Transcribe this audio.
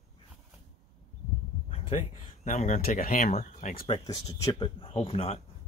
Okay, now I'm going to take a hammer. I expect this to chip it. Hope not.